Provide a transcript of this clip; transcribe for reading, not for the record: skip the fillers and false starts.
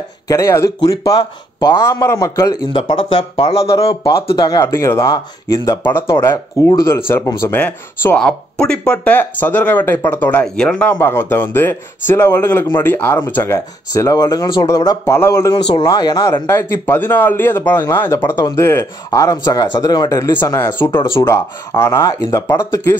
கிடையாது. குறிப்பாக பாமர மக்கள் இந்த படத்தை பல தடவை பார்த்துட்டாங்க அப்படிங்கிறதான் இந்த படத்தோட கூடுதல் சிறப்பம்சமே. ஸோ அப்படிப்பட்ட சதுரங்க வேட்டை படத்தோட இரண்டாம் பாகத்தை வந்து சில வருடங்களுக்கு முன்னாடி ஆரம்பிச்சாங்க. சில வருடங்கள்னு சொல்றதை விட பல வருடங்கள்னு சொல்லலாம். ஏன்னா 2014 அந்த படங்கள்லாம் இந்த படத்தை வந்து ஆரம்பிச்சாங்க, சதுரங்க வேட்டை ரிலீஸ் ஆன சூட்டோட சூடா. ஆனால் இந்த படத்துக்கு